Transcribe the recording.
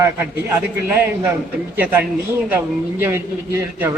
கட்டி அதுக்குள்ள இந்த மிச்ச தண்ணி இந்த இங்கே வச்சு.